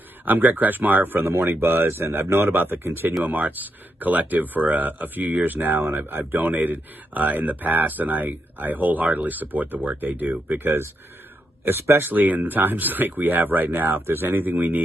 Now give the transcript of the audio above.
I'm Greg Kretschmar from the Morning Buzz, and I've known about the Continuum Arts Collective for a few years now, and I've donated in the past, and I wholeheartedly support the work they do because especially in times like we have right now, if there's anything we need,